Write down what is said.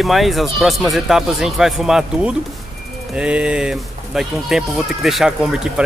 Mas as próximas etapas a gente vai filmar tudo. Daqui a um tempo eu vou ter que deixar a Kombi aqui para